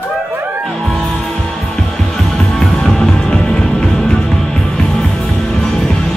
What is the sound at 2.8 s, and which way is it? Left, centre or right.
Music, centre.